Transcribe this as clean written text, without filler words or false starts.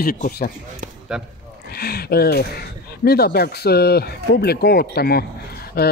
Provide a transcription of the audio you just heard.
Isikusse. Mida peaks publik ootama?